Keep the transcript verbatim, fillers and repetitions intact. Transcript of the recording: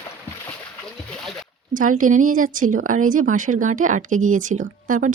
জাল টেনে নিয়ে যাচ্ছিল, আর এই যে বাঁশের গাঁটে আটকে গিয়েছিল। তারপর।